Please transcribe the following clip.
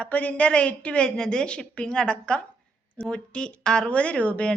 അപ്പോൾ ഇതിന്റെ റേറ്റ് വരുന്നത് ഷിപ്പിംഗ് അടക്കം 160 രൂപയാണ്.